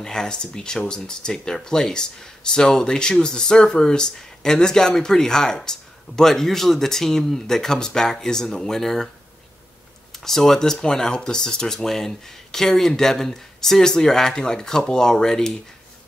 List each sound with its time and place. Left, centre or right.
0.0 s speech: centre
10.1 s speech: centre